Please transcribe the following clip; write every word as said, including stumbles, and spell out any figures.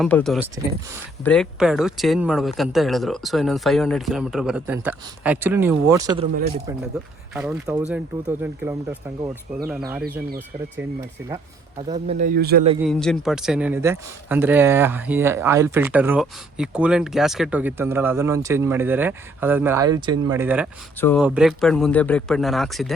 Example ತೋರಿಸ್ತೀನಿ. Break pad change ಮಾಡ್ಬೇಕಂತ ಹೇಳಿದ್ರು. ಸೊ ಇನ್ನೊಂದು five hundred kilometre ಬರುತ್ತೆ ಅಂತ. ಆ್ಯಕ್ಚುಲಿ ನೀವು ಓಡಿಸೋದ್ರ ಮೇಲೆ ಡಿಪೆಂಡ್ ಅದು. Around thousand two thousand kilometers ತನಕ ಓಡಿಸ್ಬೋದು. ನಾನು ಆ ರೀಸನ್ಗೋಸ್ಕರ ಚೇಂಜ್ ಮಾಡಿಸಿಲ್ಲ. ಅದಾದಮೇಲೆ ಯೂಶ್ವಲಾಗಿ ಇಂಜಿನ್ ಪಾರ್ಟ್ಸ್ ಏನೇನಿದೆ ಅಂದರೆ, ಈ ಆಯಿಲ್ ಫಿಲ್ಟರು, ಈ ಕೂಲೆಂಟ್ ಗ್ಯಾಸ್ಕೆಟ್ ಹೋಗಿತ್ತಂದ್ರಲ್ಲ, ಅದನ್ನೊಂದು ಚೇಂಜ್ ಮಾಡಿದ್ದಾರೆ. ಅದಾದಮೇಲೆ ಆಯಿಲ್ ಚೇಂಜ್ ಮಾಡಿದ್ದಾರೆ. So brake pad, ಮುಂದೆ ಬ್ರೇಕ್ ಪ್ಯಾಡ್ ನಾನು ಹಾಕ್ಸಿದ್ದೆ.